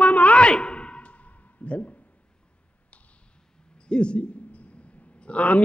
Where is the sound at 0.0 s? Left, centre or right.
Left.